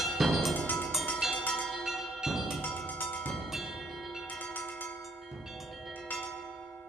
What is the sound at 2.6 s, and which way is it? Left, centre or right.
Music, left.